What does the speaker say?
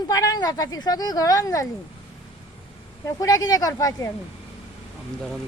पडांक जाता ती सगळी घळण जाली. ते फुडें कितें करपाचें आमी? आमदारान.